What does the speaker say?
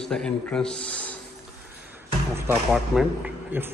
The entrance of the apartment. If